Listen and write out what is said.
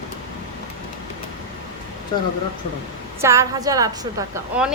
4800 টাকা। 4800 টাকা। অনেক।